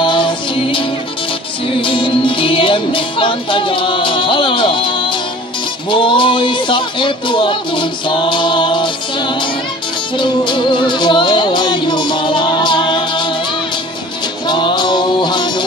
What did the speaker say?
Syntiemme kantaja. Halleluja! Muista etua kun saat sä rukoilla Jumalaa. Rauhan.